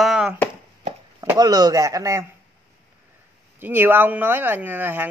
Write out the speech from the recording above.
Không có lừa gạt anh em. Chứ nhiều ông nói là hàng.